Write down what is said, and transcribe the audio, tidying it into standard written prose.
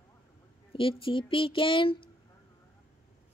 You sleepy again?